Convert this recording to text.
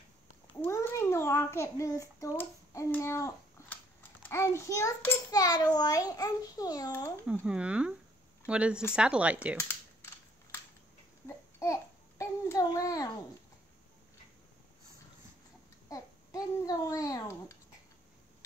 Losing the rocket boosters, and now, and here's the satellite, and here. Mm-hmm. What does the satellite do? It spins around. It spins around.